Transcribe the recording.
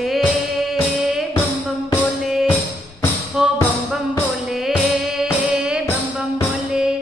बम बम भोले, हो बम बम भोले, बम बम भोले।